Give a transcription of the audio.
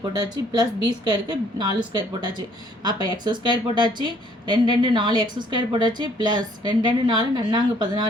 போட்டாச்சு. Plus B ஸ்கொயருக்கு நாலு ஸ்கொயர் போட்டாச்சு. அப்போ எக்ஸ் ஸ்கொயர் போட்டாச்சு. ரெண்டு ரெண்டு நாலு எக்ஸ் ஸ்கொயர் போட்டாச்சு. ப்ளஸ் ரெண்டு ரெண்டு நாலு நன்னாங்கு 16.